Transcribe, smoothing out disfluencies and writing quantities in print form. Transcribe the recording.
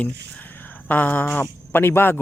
Panibago.